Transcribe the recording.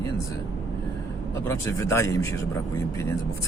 Pieniędzy. Albo raczej wydaje im się, że brakuje im pieniędzy, bo wcale